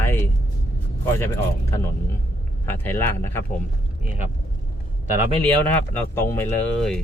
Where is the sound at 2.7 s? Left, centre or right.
Centre.